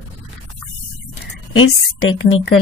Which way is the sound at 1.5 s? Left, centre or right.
Left.